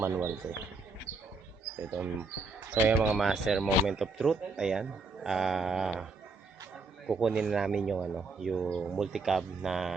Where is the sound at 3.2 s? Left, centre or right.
Centre.